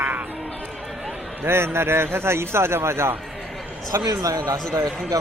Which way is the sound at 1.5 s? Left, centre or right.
Right.